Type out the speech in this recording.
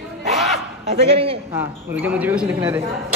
ऐसे करेंगे। हाँ मुझे भी कुछ लिखने दे।